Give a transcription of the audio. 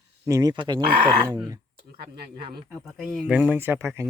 นี่มีผักกะแยงต้นหนึ่งอยู่ มันคำใหญ่งาม เอาผักกะแยง เบิ่ง เบิ่งซะผักกะแ